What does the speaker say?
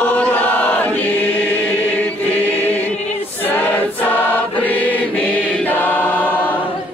Srca.